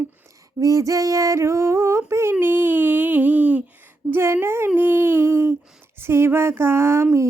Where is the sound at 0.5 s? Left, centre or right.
Right.